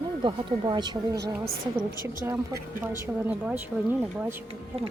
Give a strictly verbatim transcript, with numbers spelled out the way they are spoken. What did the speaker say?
Ну, багато бачили вже. Ось це рубчик джемпер. Бачили, не бачили, ні, не бачили. Я не.